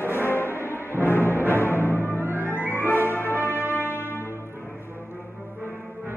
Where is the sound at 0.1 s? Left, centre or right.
Left.